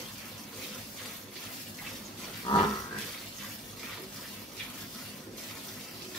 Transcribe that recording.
(no speech)